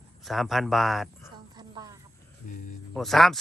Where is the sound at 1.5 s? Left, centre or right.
Centre.